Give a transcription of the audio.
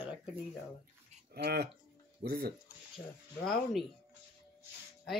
I couldn't eat all that. What is it? It's a brownie. I